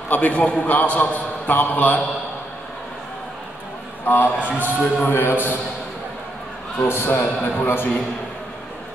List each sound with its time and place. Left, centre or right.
0.1 s a man's voice: left
4.0 s a man's voice: left
6.8 s a man's voice: left